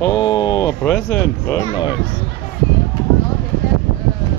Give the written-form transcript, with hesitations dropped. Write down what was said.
Oh, a present. Very nice.